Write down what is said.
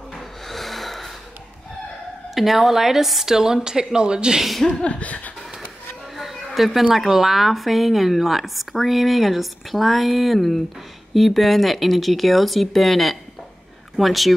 An hour later, still on technology. They've been like laughing and like screaming and just playing, and you burn that energy, girls, you burn it once you